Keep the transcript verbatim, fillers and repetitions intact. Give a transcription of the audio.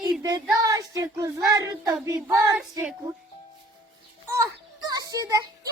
Іде дощику, зварю тобі борщику. О, дощ іде.